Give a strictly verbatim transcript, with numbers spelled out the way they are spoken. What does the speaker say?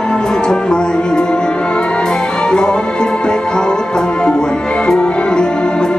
ทำไม ลองขึ้นไปเขาตังกวนฝูงลิงมัน